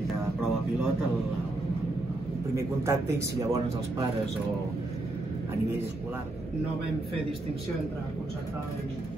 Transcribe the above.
De prova pilot, un primer contacte i si llavors els pares o a nivell escolar. No vam fer distinció entre concertada i